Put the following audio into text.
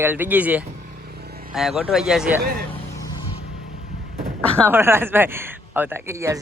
થઈ ગઈ છે, અહીંયા ગોઠવાઈ ગયા છે. આપણા રાજભાઈ હવે થાકી ગયા છે.